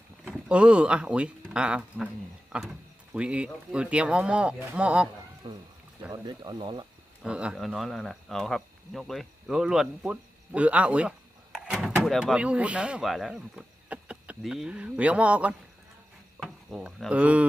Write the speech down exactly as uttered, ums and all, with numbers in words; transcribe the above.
เอออ่ะอุ้ยอ่ะอ่ะ นี่ อุ้ยอุ้ยเตรียมเอาหม้อหม้อออก เดี๋ยวเดี๋ยวจะเอานอนละ เอออ่ะ เอานอนแล้วนะเอาครับยกเลยเออลวดปุ๊ด เอออ่ะอุ้ย พูดแบบว่า อุ้ยอุ้ย ปุ๊ดนะว่าแล้วปุ๊ดดี อุ้ยเอาหม้อออกก่อน โอ้น้ำ เอ ซุป